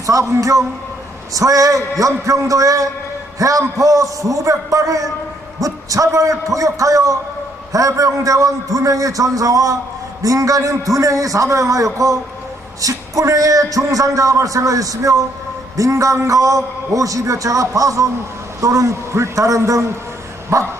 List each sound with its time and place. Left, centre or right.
0.0 s a man's voice: right